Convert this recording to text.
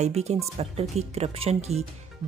IB के inspector की corruption की।